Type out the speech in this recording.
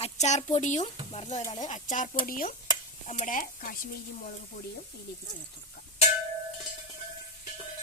അച്ചാർ പൊടിയും മറന്നുപോയതാണ്, അച്ചാർ പൊടിയും നമ്മുടെ കാശ്മീരി മുളക് പൊടിയും ഇതിലേക്ക് ചേർത്ത് കൊടുക്കാം.